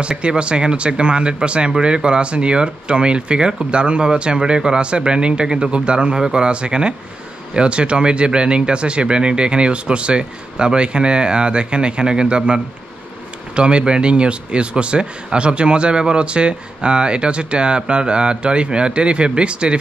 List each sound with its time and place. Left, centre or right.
0.2 s speech: right